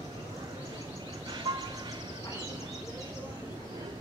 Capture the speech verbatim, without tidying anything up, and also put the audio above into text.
(no speech)